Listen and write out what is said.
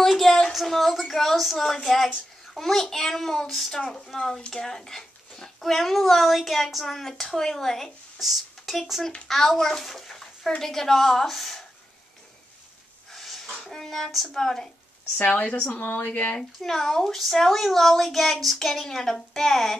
Lollygags and all the girls lollygags. Only animals don't lollygag. Grandma lollygags on the toilet. Takes an hour for her to get off. And that's about it. Sally doesn't lollygag? No, Sally lollygags getting out of bed.